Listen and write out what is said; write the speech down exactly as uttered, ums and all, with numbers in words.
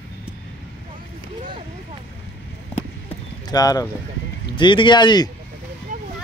चार हो गए, जीत गया जी।